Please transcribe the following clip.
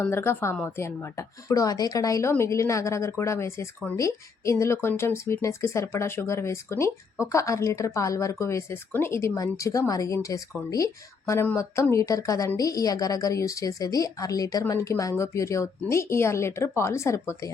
తొందరగా ఫామ్ అవుతాయి అన్నమాట. ఇప్పుడు అదే కడాయిలో మిగిలిన అగరగర్ కూడా వేసేసుకోండి. ఇందులో కొంచెం స్వీట్నెస్కి సరిపడా షుగర్ వేసుకుని ఒక అర లీటర్ పాలు వరకు వేసేసుకుని ఇది మంచిగా మరిగించేసుకోండి. మనం మొత్తం లీటర్ కదండి ఈ agar agar use చేసేది. అర లీటర్ మనకి మ్యాంగో ప్యూరీ అవుతుంది. ఈ అర లీటర్ పాలు సరిపోతాయి.